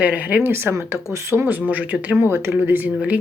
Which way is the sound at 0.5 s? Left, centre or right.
Right.